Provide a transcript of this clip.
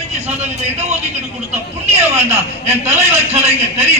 5% இடஒதுக்கீடு கொடுத்த புண்ணியம் வேண்டாம் என் தலைவர் கலைஞர் தெரியும்.